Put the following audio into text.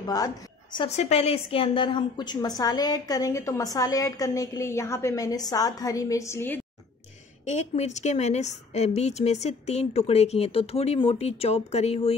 बाद सबसे पहले इसके अंदर हम कुछ मसाले ऐड करेंगे। तो मसाले ऐड करने के लिए यहाँ पे मैंने 7 हरी मिर्च लिए। एक मिर्च के मैंने बीच में से 3 टुकड़े किए, तो थोड़ी मोटी चॉप करी हुई।